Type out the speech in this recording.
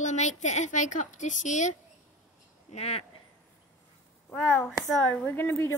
Make the FA Cup this year? Nah. Well, so we're going to be